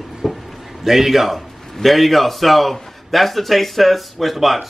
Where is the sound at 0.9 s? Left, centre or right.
Centre.